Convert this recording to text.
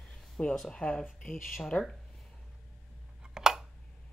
We also have a shutter.